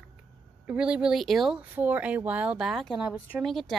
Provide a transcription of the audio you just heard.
Really, really ill for a while back, and I was trimming it down.